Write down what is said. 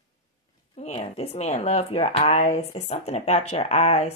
Yeah, this man love your eyes. It's something about your eyes.